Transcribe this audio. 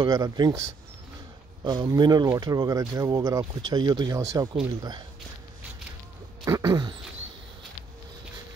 वगैरह, drinks, mineral water वगैरह जो है वो अगर आपको चाहिए तो यहाँ से आपको मिलता है।